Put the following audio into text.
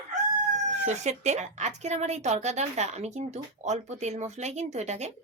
সর্ষের তেল। আর আজকের আমার এই তরকা ডালটা আমি কিন্তু অল্প তেল মশলায় কিন্তু এটাকে